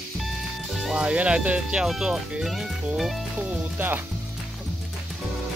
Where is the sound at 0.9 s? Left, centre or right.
Right.